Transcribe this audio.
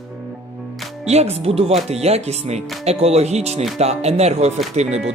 Як збудувати якісний, екологічний та енергоефективний будинок?